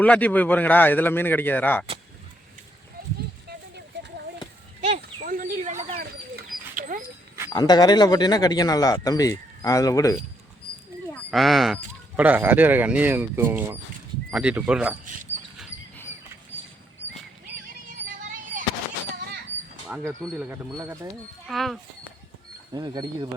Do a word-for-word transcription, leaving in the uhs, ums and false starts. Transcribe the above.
உள்ளாட்டி போய் போகிறங்கடா, இதில் மீன் கிடைக்காதடா. அந்த கரையில் போட்டீங்கன்னா கிடைக்கும் நல்லா தம்பி. அதில் போடு. ஆ போடா அறிவரகா, நீ மாட்டிட்டு போடுறா. அங்கே தூண்டியில் காட்டு, முள்ள காட்டு. ஆ. மீன் கடிக்குது.